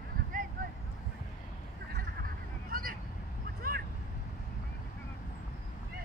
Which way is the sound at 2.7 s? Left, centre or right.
Right.